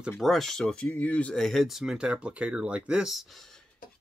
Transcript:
The brush. So if you use a head cement applicator like this,